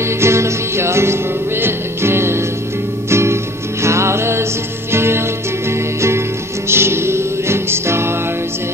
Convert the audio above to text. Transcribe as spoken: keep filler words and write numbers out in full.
You gonna be up for it again? How does it feel to make shooting stars?